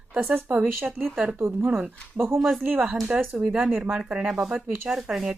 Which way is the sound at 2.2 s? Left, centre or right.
Right.